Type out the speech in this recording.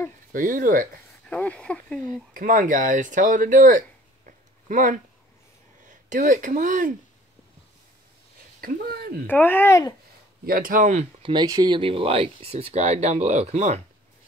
Well, you do it. I don't want to. Come on, guys. Tell her to do it. Come on. Do it. Come on. Come on. Go ahead. You gotta tell them to make sure you leave a like. Subscribe down below. Come on.